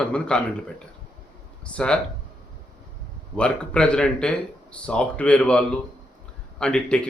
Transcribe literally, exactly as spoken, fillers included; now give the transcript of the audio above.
కొంతమంది కామెంట్లు పెట్టారు, sir work pressure అంటే సాఫ్ట్వేర్ వాళ్ళు అండ్ ఈ టెక్నికల్.